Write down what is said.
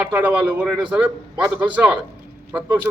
మాట్లాడే వాళ్ళు ఎవరైనా సరే మాతో కలిసి రావాలి. ప్రతిపక్ష.